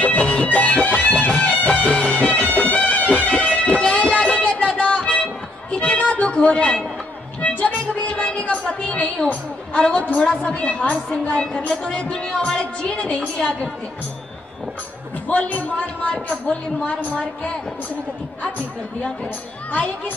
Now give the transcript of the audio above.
कहने लगी के दादा, इतना दुख हो रहा है, जब एक बीरबानी का पति नहीं हो और वो थोड़ा सा भी हार श्रृंगार कर ले तो ये दुनिया वाले जीण नहीं दिया करते। बोली मार मार के, बोली मार मार के उसने कती आधी कर दिया करे। आइए किस